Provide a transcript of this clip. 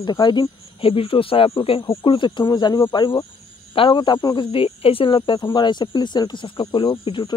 দেখাই দিম। সেই ভিডিঅ'টো চাই আপোনালোকে সকলো তথ্যসমূহ জানিব পাৰিব। তাৰ আগতে আপোনালোকে যদি এই চেনেলত প্ৰথমবাৰ আহিছে, প্লিজ চেনেলটো ছাবস্ক্ৰাইব কৰি ল'ব, ভিডিঅ'টো।